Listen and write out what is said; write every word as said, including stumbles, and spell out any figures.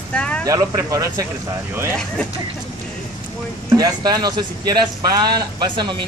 Ya lo preparó el secretario, ¿eh? Ya está, no sé si quieras, va, vas a nominar.